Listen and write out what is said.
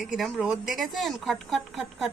কিরম রোদ দেখেছেন, খটখট খটখট।